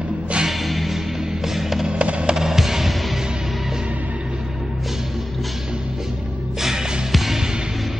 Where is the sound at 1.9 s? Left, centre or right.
Right.